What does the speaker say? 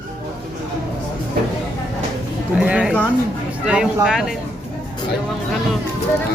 Ubos na yung kanin. Basta yung kanin. Yung ano.